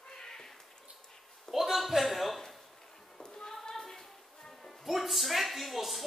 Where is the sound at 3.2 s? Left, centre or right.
Left.